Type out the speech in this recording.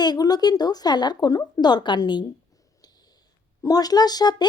এগুলো কিন্তু ফেলার কোনো দরকার নেই। মশলার সাথে।